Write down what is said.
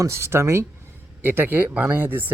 সিস্টেমেই এটাকে বানিয়ে দিচ্ছে।